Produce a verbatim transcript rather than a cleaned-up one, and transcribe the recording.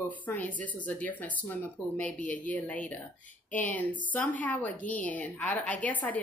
Friends, this was a different swimming pool maybe a year later. And somehow again, I, I guess I didn't.